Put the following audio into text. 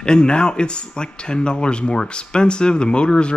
And now it's like $10 more expensive. The motors are